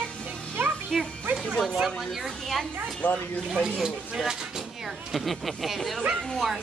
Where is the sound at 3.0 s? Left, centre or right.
Left.